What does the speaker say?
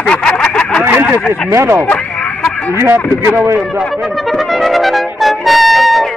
The fences is metal. You have to get away on that fence.